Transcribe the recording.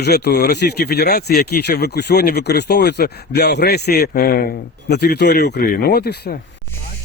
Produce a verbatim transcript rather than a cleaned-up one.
Бюджету Російської Федерації, який ще вик- сьогодні використовується для агресії е, на території України. От і все.